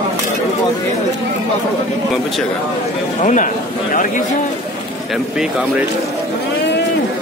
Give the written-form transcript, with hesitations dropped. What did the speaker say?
పంపించాగా. అవునా? ఎవరికి? MP comrade.